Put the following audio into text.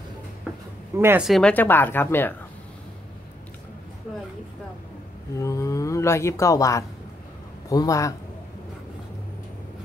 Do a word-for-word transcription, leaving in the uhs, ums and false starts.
แม่ซื้อมาจากบาทครับแม่ ร้อยยี่สิบเก้า อืมร้อยยี่สิบเก้าบาท ผมว่า